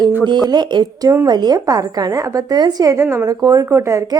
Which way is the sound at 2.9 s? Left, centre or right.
Right.